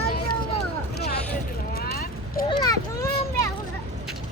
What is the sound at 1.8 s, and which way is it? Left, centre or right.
Vehicle, left.